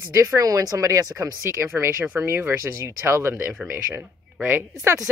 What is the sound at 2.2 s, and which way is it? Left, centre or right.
Speech, right.